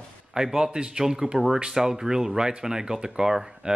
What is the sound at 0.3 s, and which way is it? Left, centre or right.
Speech, centre.